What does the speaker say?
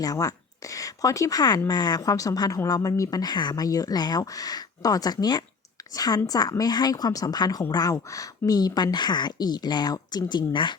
แล้วอะ เพราะที่ผ่านมาความสัมพันธ์ของเรามันมีปัญหามาเยอะแล้ว ต่อจากเนี้ยฉันจะไม่ให้ความสัมพันธ์ของเรามีปัญหาอีกแล้วจริงๆนะ